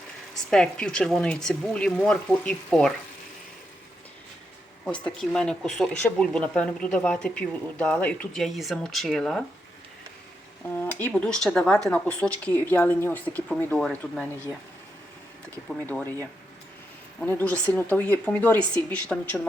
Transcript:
Спек, пів червоної цибулі, моркву і пор. Ось такі в мене кусок. Ще бульбу, напевно, буду давати, пів дала, і тут я її замочила. І буду ще давати на кусочки в'ялені ось такі помідори. Тут в мене є. Такі помідори є. Вони дуже сильно, там є помідори і сіль, більше там нічого немає.